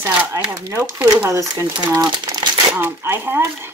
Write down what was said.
Out. I have no clue how this is going to turn out. I have